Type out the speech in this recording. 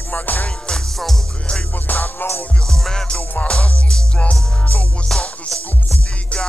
My game face on. Papers not long, it's Mando, my hustle strong. So it's off the scoop, ski got.